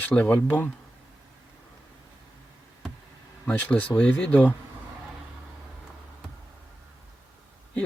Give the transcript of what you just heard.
Зайшли в альбом, знайшли своє відео. І